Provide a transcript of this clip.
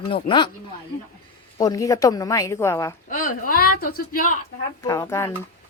นกเนาะ กินไหวเนาะ ป่นกินกับต้มหน่อไม้ดีกว่าวะ เออ ว้า ตัวสุดยอดนะครับ เข้ากัน